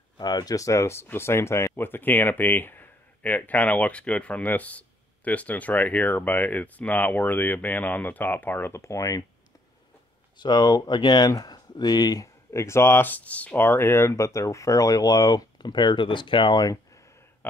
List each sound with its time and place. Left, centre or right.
0.2 s speech: left
8.7 s speech: left
10.4 s speech: left
12.5 s speech: left
13.0 s speech: left
13.6 s speech: left